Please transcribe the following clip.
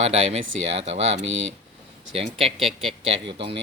ว่าไดไม่เสียแต่ว่ามีเสียงแก๊กแก๊กแก๊กแก๊กอยู่ตรงนี้